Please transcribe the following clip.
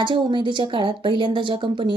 माझ्या उमेदीच्या काळात पहिल्यांदा ज्या कंपनी.